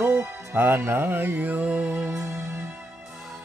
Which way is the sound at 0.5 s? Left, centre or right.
Right.